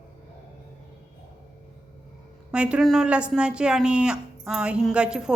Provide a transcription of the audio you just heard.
मैत्रिणींनो, लसणाची आणि हिंगाची.